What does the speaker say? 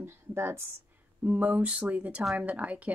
That's mostly the time that I